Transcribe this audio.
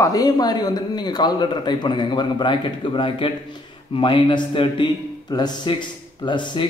அதே மாதிரி வந்துட்டு நீங்கள் கால்குலேட்டரை டைப் பண்ணுங்கள். இங்கே பாருங்கள், ப்ராக்கெட்டுக்கு bracket -30 +6 +6.